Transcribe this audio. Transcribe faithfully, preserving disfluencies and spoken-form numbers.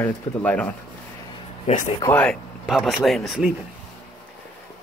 Let's put the light on. Gotta stay quiet. Papa Slam is sleeping.